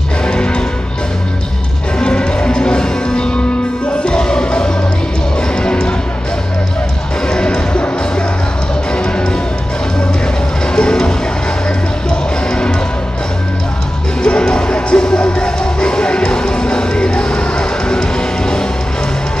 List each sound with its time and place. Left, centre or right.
0.2 s music: left
2.0 s music: left
7.2 s music: left
8.9 s music: left
10.7 s music: centre
14.2 s music: left